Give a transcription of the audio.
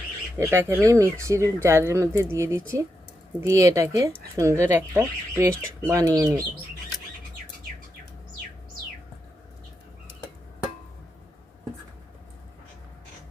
এটাকে আমি মিক্সির জারের মধ্যে দিয়ে দিচ্ছি, দিয়ে এটাকে সুন্দর একটা পেস্ট বানিয়ে নেব।